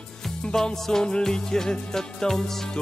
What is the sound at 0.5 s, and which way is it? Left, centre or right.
Music, centre.